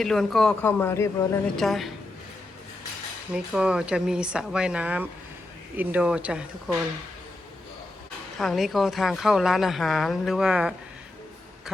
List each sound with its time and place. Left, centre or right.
0.0 s speech: centre
3.3 s speech: centre
8.4 s speech: centre